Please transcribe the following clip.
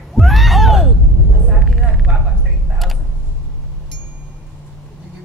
Oh! Esaki ta guagua 3000.